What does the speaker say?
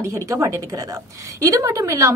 அதிகரிக்கப்பட்டிருக்கிறது. இது மட்டும் இல்லாமல்